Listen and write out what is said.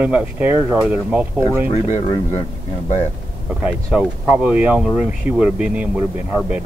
Room upstairs, or are there multiple rooms? There's 3 bedrooms and a bath. Okay, so probably the only room she would have been in would have been her bedroom.